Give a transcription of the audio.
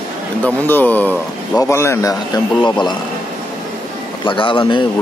ఇంతకుముందు లోపలనే అండి, టెంపుల్ లోపల. అట్లా కాదని ఇప్పుడు.